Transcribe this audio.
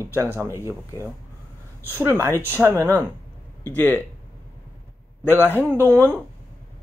입장에서 한번 얘기해 볼게요. 술을 많이 취하면은 이게 내가 행동은